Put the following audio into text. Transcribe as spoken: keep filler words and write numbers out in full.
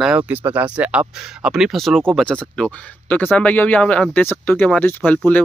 है और किस प्रकार से आप अपनी फसलों को बचा सकते हो। तो किसान भाई अभी आप देख सकते हो कि हमारे फल फूल।